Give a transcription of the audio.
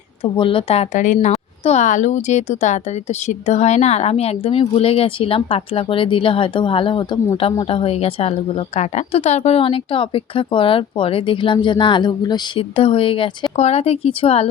তো বললো তাড়াতাড়ি নাও। তো আলু যেহেতু তাড়াতাড়ি তো সিদ্ধ হয় না, আর আমি একদমই ভুলে গেছিলাম পাতলা করে দিলে হয়তো ভালো হতো, মোটা মোটা হয়ে গেছে আলুগুলো কাটা। তো তারপরে অনেকটা অপেক্ষা করার পরে দেখলাম যে না, আলুগুলো সিদ্ধ হয়ে গেছে। কড়াতে কিছু আলু।